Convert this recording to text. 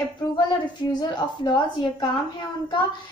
Approval और refusal of laws, ये काम है उनका।